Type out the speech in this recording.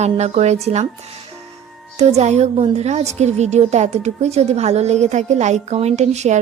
রান্না করেছিলাম। তো যাই হোক বন্ধুরা, আজকের ভিডিওটা এতটুকুই। যদি ভালো লেগে থাকে like, comment and share.